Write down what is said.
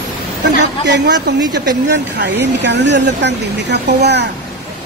ท่านครับเกรงว่าตรงนี้จะเป็นเงื่อนไขมีการเลื่อนเลือกตั้งจริงไหมครับ เพราะว่า